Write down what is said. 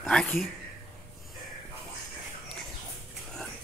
Aqui.